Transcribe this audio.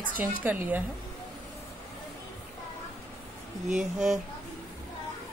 Exchange कर लिया है। ये है।